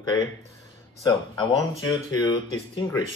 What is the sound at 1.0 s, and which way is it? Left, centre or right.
Speech, centre.